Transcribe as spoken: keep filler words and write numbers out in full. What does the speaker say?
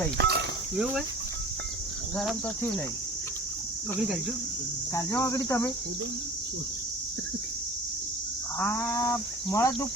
એવું હોય? ગરમ તો થયું નહીં. પકડી કાઢજો. કાલજો વગડી તમે. આ મળદનું.